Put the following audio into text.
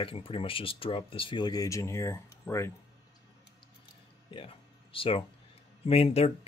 I can pretty much just drop this feeler gauge in here, right? Yeah. So, I mean, they're